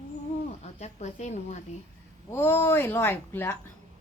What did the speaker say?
เอาจักเปอร์เซ็นต์งวดนี้ โอ้ยร้อยละ